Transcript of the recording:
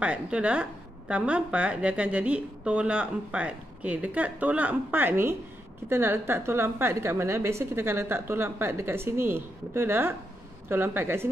4, betul tak? Tambah 4, dia akan jadi tolak 4. Okey, dekat tolak 4 ni, kita nak letak tolak 4 dekat mana? Biasa kita akan letak tolak 4 dekat sini. Betul tak? Tolak 4 kat sini.